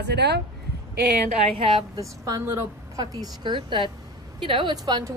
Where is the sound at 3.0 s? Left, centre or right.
Right.